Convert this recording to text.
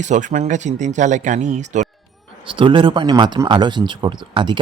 సూక్ష్మంగా చింతించాలే కానీ స్థూల రూపాన్ని మాత్రం ఆలోచించకూడదు. అది.